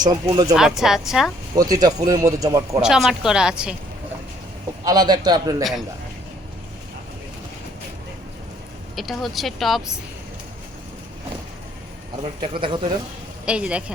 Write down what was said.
সম্পূর্ণ জমাট করা। আচ্ছা আচ্ছা, প্রতিটা ফুলের মধ্যে জমাট করা আছে। জমাট করা আছে। খুব আলাদা একটা আপনার লেহেঙ্গা। এটা হচ্ছে টপস। আর একটা দেখো তো এটা। এই যে দেখেন।